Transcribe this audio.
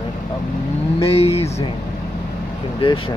Amazing condition.